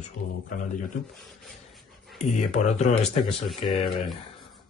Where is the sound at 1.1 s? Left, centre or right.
Centre.